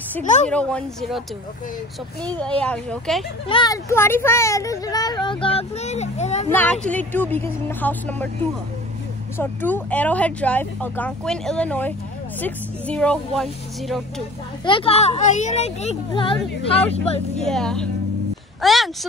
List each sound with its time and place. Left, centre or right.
0.2 s a woman's voice: left
0.5 s speech: centre
2.2 s speech: centre
3.4 s speech: centre
6.5 s speech: centre
9.4 s speech: centre
14.6 s speech: centre
17.4 s speech: centre